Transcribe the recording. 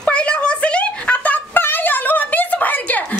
पहले हौसली आ तब पायल हो 20 भर के।